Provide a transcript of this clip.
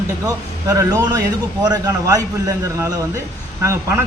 வேறு லோனோ எதுக்கும் போகிறதுக்கான வாய்ப்பு இல்லைங்கிறனால வந்து நாங்கள் பணம்.